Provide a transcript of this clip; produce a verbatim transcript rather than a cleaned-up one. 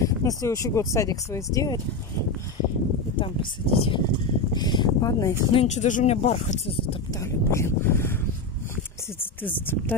На следующий год садик свой сделать и там посадить. Ладно, нынче даже у меня бархатцы затоптали, блин. Все цветы затоптали.